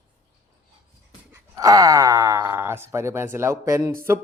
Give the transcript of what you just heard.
สไปเดอร์แมนเสร็จแล้วเป็นซุป